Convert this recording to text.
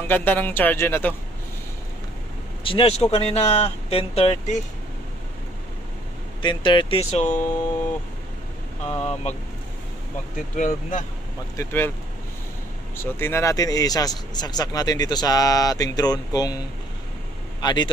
Ang ganda ng charger na to. Chinarge ko kanina 10:30. 10:30, so magti 12 na, magti 12. So tingnan natin, isaksak natin dito sa ating drone kung dito.